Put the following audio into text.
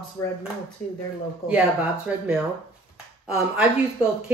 Red Mill too, they're local. Yeah, Bob's Red Mill. I've used both.